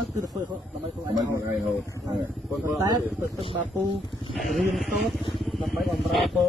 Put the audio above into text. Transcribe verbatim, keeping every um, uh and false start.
គឺធ្វើដើម្បីខ្លួនឯង មិនខ្លួនឯងរហូតហ្នឹង ប៉ុន្តែប្រសិនបើពូរៀនសូត្រដើម្បីបម្រើព